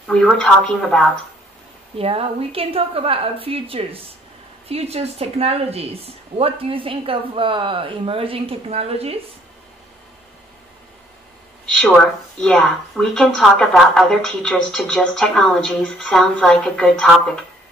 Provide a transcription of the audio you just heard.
We were talking about. Yeah, we can talk about futures technologies. What do you think of emerging technologies? Sure, yeah, we can talk about other teachers to just technologies sounds like a good topic.